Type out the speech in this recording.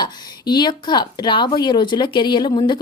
ఈ యొక్క రాబోయే రోజుల్లో కెరియర్లో ముందుకు.